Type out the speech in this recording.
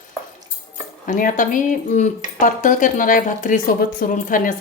आणि आता मी पातळ करणार आहे भाकरीसोबत चुरून खाण्यासाठी.